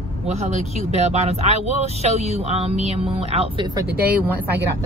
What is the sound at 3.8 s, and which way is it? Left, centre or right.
Speech, right.